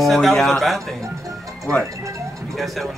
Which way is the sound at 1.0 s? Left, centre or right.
Right.